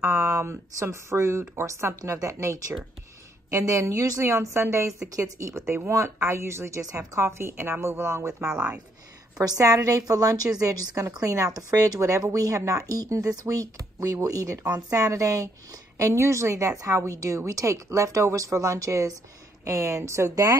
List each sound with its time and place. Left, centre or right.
0.0 s a woman's voice: right
2.0 s a woman's voice: right
8.5 s speech: centre
9.4 s a woman's voice: right